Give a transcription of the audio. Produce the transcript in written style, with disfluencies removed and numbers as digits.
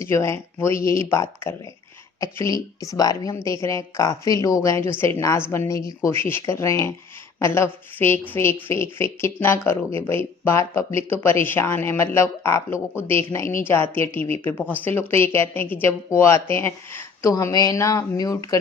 जो है वो यही बात कर रहे हैं। एक्चुअली इस बार भी हम देख रहे हैं काफ़ी लोग हैं जो सिडनाज बनने की कोशिश कर रहे हैं। मतलब fake fake fake fake कितना करोगे भाई, बाहर पब्लिक तो परेशान है। मतलब आप लोगों को देखना ही नहीं चाहती है टीवी पे। बहुत से लोग तो ये कहते हैं कि जब वो आते हैं तो हमें ना म्यूट कर।